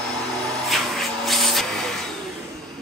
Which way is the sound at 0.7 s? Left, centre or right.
Centre.